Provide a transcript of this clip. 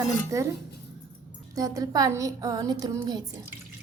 नंतर त्यातील पाणी नितरून घ्यायचं.